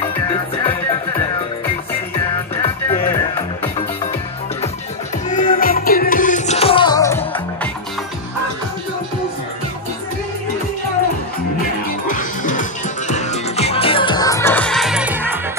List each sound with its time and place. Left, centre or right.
0.3 s music: centre
2.5 s music: centre
5.3 s music: left; by 7.7 s centre
12.1 s music: left; by 15.4 s centre